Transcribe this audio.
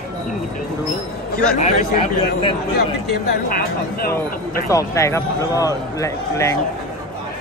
ดู คิดว่าลูกไหนเกมเปลี่ยน ที่เราพลิกเกมได้ลูกไหน ก็ไปศอกแตกครับ แล้วก็แรง